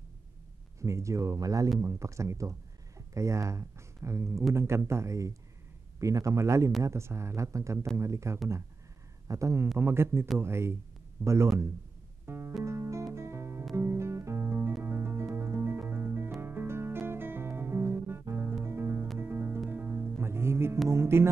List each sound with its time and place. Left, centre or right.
0.7 s speech: right
12.3 s music: right
13.1 s guitar: right
14.8 s music: right
20.9 s speech: right